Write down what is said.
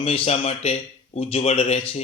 હંમેશા માટે ઉજ્જવળ રહે છે.